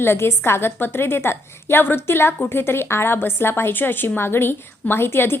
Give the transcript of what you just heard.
लगेच कागदपत्रे देतात. या वृत्तीला कुठेतरी आळा बसला पाहिजे, अशी मागणी माहिती अधिकार.